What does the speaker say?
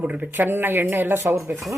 ಬಿಡ್ಬೇಕು ಚೆನ್ನಾಗಿ, ಎಣ್ಣೆ ಎಲ್ಲ ಸವರ್ಬೇಕು.